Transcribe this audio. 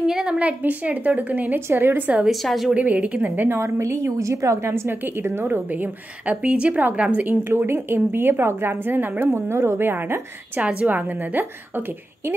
ഇങ്ങനെ നമ്മൾ അഡ്മിഷൻ എടുത്ത് കൊടുക്കുന്നതിന് ചെറിയൊരു സർവീസ് ചാർജ് കൂടി മേടിക്കുന്നുണ്ട്. നോർമലി UG പ്രോഗ്രാംസിനൊക്കെ 200 രൂപയും PG programs including MBA പ്രോഗ്രാംസിന് നമ്മൾ 300 രൂപയാണ് ചാർജ് വാങ്ങുന്നത്. ഓക്കെ, ഇനി.